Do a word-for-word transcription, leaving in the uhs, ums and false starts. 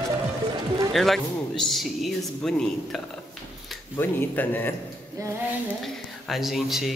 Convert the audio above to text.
You're like, oh, she's bonita. Bonita, né? É, né? A gente.